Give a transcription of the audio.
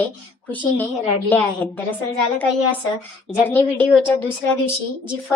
खुशीने रडले आहेत. दरअसल झालं काही असं, जर्नी व्हिडिओच्या दुसऱ्या दिवशी जी